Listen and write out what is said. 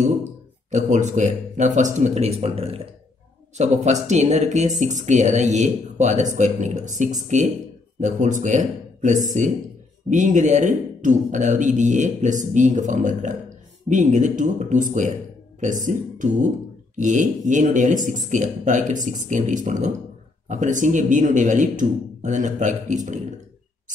2 the whole square. நான் first method use பண்ணுறதில்ல. So அப்போ ஃபஸ்ட்டு என்ன இருக்குது? 6k, அதான் ஏ. அப்போ அதை square பண்ணிக்கிடும். 6k the whole square plus பிங்கிறது யார்? 2. அதாவது இது ஏ ப்ளஸ் பிங்க ஃபார்மில் இருக்கிறாங்க. பிங்கிறது 2, அப்போ 2 square plus 2 ஏ, ஏனுடைய வேல்யூ 6k, அப்போ ப்ராக்கெட் 6kன்னு யூஸ் பண்ணுதோம். அப்புறம் இங்கே பினுடைய வேல்யூ 2, அதை நான் ப்ராக்கெட் யூஸ் பண்ணிக்கிறேன்.